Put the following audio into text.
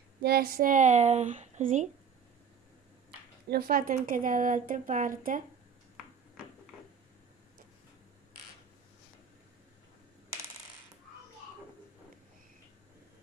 Deve essere così. Lo fate anche dall'altra parte.